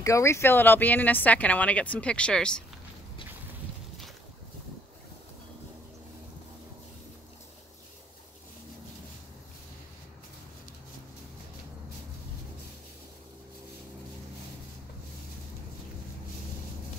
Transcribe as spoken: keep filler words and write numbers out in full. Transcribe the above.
Go refill it. I'll be in in a second. I want to get some pictures.